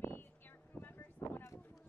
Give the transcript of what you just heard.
Air crew members, so one of